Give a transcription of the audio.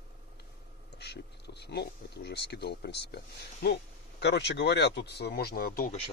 Ошибки тут. Ну, это уже скидывал, в принципе. Ну, короче говоря, тут можно долго сейчас.